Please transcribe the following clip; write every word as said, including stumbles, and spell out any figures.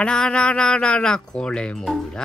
ららららら、これも裏。